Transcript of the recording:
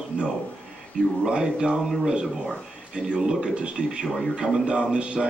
No. You ride down the reservoir and you look at the Steepshore. You're coming down this side.